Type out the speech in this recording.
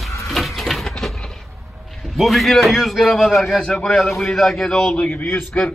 Bu 1 kilo 100 grama da arkadaşlar buraya da bu lidaki'de olduğu gibi 140.